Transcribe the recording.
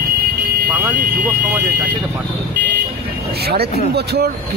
বাঙালি যুব সমাজের কাছে এটা পাঠানো। 3.5 বছর।